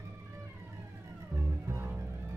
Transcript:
(no speech)